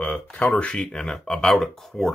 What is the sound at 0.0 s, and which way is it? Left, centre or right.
Speech, left.